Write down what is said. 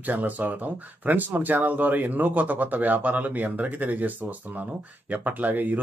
Channel స్వాగతం. Friends, మన channel ద్వారా ఎన్నో కొత్త కొత్త వ్యాపారాలు మీ అందరికీ తెలియజేస్తూ వస్తున్నాను. ఎప్పట్లాగే ఈ